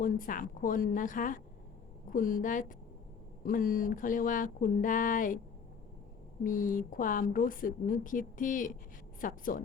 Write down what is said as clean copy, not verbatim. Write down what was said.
คนสามคนนะคะ คุณได้ มันเขาเรียกว่าคุณได้ มีความรู้สึกนึกคิดที่สับสน